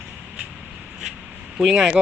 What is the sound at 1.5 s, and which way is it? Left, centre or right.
Speech, centre.